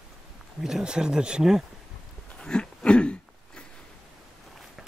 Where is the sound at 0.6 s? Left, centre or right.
Centre.